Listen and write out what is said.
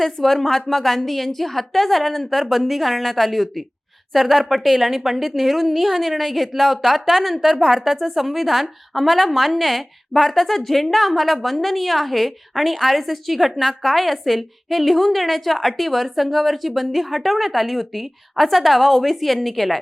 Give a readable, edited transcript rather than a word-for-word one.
वर महात्मा गांधी यांची हत्या झाल्यानंतर बंदी घालण्यात आली होती. सरदार पटेल आणि पंडित नेहरूंनी हा निर्णय घेतला होता. त्यानंतर भारताचं संविधान आम्हाला मान्य आहे, भारताचा झेंडा आम्हाला वंदनीय आहे आणि RSSची घटना काय असेल हे लिहून देण्याच्या अटीवर संघावरची बंदी हटवण्यात आली होती, असा दावा ओवेसी यांनी केलाय.